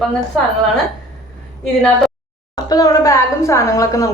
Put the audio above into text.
അങ്ങനത്തെ സാധനങ്ങളാണ് ഇതിനകത്ത്. അപ്പോൾ നമ്മുടെ ബാഗും സാധനങ്ങളൊക്കെ നമുക്ക്.